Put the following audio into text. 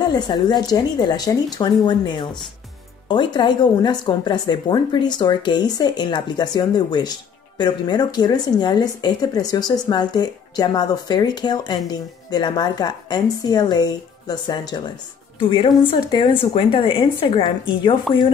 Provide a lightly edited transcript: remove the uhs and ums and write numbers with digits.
Les saluda Jenny de la Jenny 21 Nails. Hoy traigo unas compras de Born Pretty Store que hice en la aplicación de Wish. Pero primero quiero enseñarles este precioso esmalte llamado Fairy Tale Ending de la marca NCLA Los Angeles. Tuvieron un sorteo en su cuenta de Instagram y yo fui una